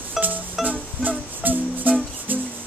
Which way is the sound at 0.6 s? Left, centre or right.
Centre.